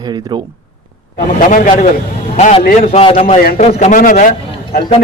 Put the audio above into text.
ಹೇಳಿದರು. ನಮ್ಮ ಕಮಾನ್ ಗಾಡಿ ಬರ ಅಲ್ಲಿ ಏನು ನಮ್ಮ ಎಂಟ್ರೆನ್ಸ್ ಕಮಾನ್ ಅದ ಅಲ್ಲಿ.